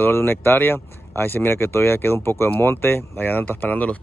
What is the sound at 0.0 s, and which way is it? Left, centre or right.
Speech, left.